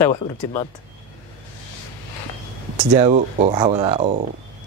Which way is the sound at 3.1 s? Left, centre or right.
Right.